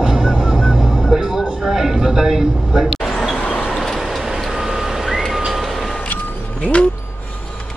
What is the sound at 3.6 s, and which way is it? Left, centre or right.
Vehicle, centre.